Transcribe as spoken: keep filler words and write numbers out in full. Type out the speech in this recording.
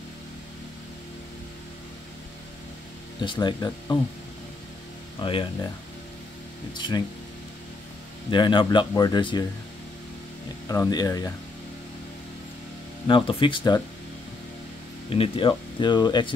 Just like that. Oh, oh yeah, yeah. It shrink. There are now black borders here around the area. Now to fix that, you need to, to exit.